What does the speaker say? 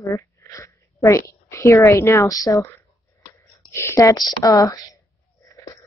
Right here, right now. So that's.